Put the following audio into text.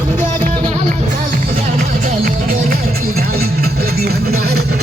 गावाला चालली माझ्या लग्नाची घाई, कधी होणार?